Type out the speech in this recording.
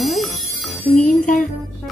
Tôi nghĩ ra.